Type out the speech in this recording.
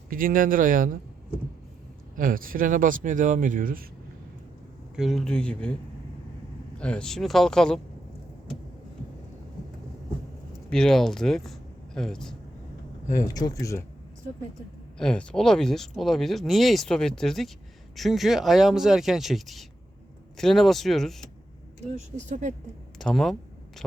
Bir dinlendir ayağını. Evet, frene basmaya devam ediyoruz. Görüldüğü gibi. Evet, şimdi kalkalım. Biri aldık. Evet. Evet, çok güzel. Stop ettim. Evet, olabilir, olabilir. Niye istop ettirdik? Çünkü ayağımızı erken çektik. Frene basıyoruz. Dur, stop etti. Tamam.